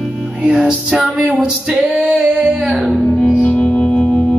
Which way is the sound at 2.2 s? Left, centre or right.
Centre.